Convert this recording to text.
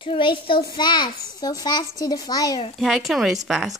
To race so fast, so fast to the fire. Yeah, I can race fast.